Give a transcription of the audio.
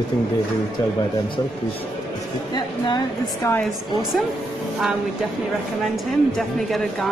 Think they will tell by themselves. Please speak. Yeah, no, this guy is awesome. We definitely recommend him. Definitely get a guide.